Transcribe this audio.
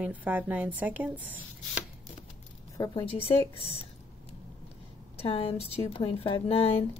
2.59 seconds. 4.26 times 2.59.